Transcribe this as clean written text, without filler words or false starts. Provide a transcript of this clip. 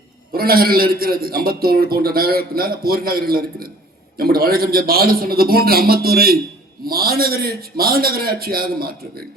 புறநகரில் இருக்கிறது, அம்பத்தூர் போன்ற நகர புறநகரில் இருக்கிறது. நம்முடைய வழக்கறிஞர் பாலு சொன்னது போன்று அம்பத்தூரை மாநகராட்சியாக மாற்ற வேண்டும்.